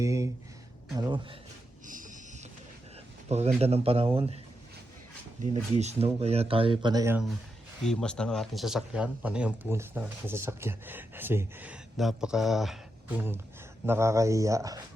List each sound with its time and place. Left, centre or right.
0.0 s a sound: centre
0.9 s speech: centre
1.9 s wild animals: right
3.2 s speech: right
5.4 s speech: right